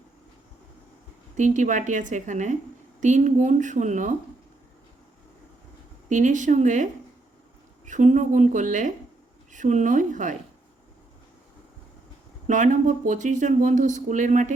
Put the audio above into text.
তিনটি বাটি আছে এখানে। 3 গুণ 0, তিনের সঙ্গে শূন্য গুণ করলে শূন্যই হয়। 9 নম্বর, 25 জন বন্ধু স্কুলের মাঠে।